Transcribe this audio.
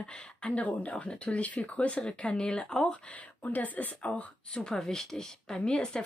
Andere und auch natürlich viel größere Kanäle auch. Und das ist auch super wichtig. Bei mir ist der